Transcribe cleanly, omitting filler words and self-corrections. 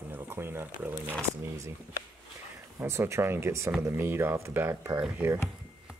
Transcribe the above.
And it'll clean up really nice and easy. Also try and get some of the meat off the back part here.